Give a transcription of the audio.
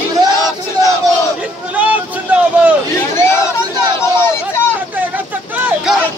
Inquilab Zindabad. കത്തട്ടെ, കത്തട്ടെ.